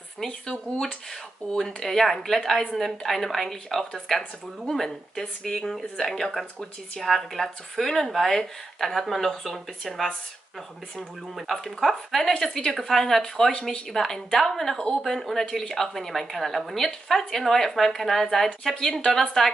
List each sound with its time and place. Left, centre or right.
1.4 s speech: left
1.8 s a woman's voice: centre
11.3 s a woman's voice: centre